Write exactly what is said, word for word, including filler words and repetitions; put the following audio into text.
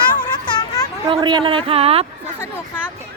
โรงเรียนอะไรครับ สวนสนุกครับ